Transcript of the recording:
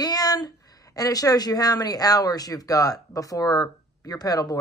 Again, and it shows you how many hours you've got before your pedal board.